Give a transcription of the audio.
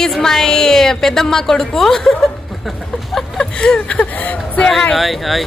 Is my పెద్దమ్మ కొడుకు. Say hi. Hi hi.